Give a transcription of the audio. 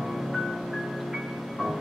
(no speech)